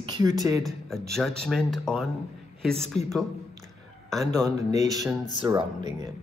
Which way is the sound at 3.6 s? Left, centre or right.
Centre.